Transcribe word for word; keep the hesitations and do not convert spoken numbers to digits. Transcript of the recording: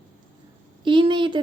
İğneyi de